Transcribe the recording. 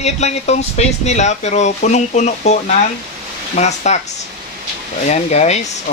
Liit lang itong space nila pero punong-puno po ng mga stocks. So ayan guys.